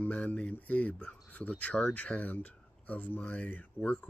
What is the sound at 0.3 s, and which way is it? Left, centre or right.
Speech, left.